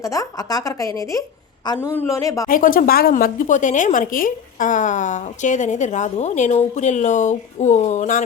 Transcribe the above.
కదా ఆ కాకరకాయ అనేది ఆ నూనెలోనే అవి కొంచెం బాగా మగ్గిపోతేనే మనకి చేదు అనేది రాదు. నేను ఉప్పు నీళ్ళలో నాన.